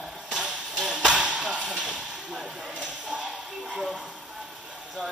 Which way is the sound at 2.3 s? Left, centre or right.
Centre.